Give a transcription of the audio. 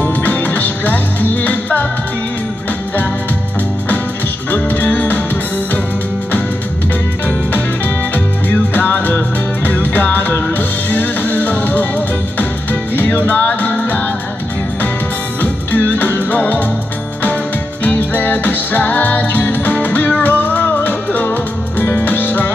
Don't be distracted by fear and doubt. Just look to the Lord. You gotta look to the Lord. He'll not deny you. Look to the Lord. He's there beside you. We're all going.